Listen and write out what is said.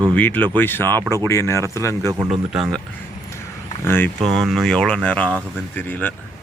வீட்டில் போய் சாப்பிடக்கூடிய நேரத்தில் இங்கே கொண்டு வந்துட்டாங்க. இப்போ இன்னும் எவ்வளோ நேரம் ஆகுதுன்னு தெரியல.